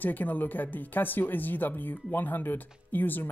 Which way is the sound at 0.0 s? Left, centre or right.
Left.